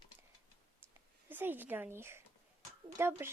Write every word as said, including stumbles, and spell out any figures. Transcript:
Zejdź do nich. Dobrze.